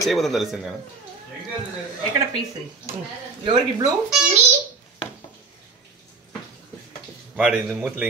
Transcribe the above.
చేయబోతుంది తెలిసింది నేను. ఎక్కడ పీస్ ఎవరికి బ్లూ? వాడి మూతిలో.